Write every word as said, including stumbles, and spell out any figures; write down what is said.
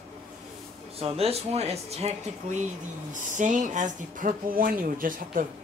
So this one is technically the same as the purple one. You would just have to